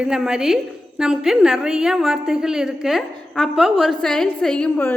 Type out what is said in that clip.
இந்த மாதிரி நமக்கு நிறைய வார்த்தைகள் இருக்குது. அப்போ ஒரு செயல் செய்யும் பொழுது.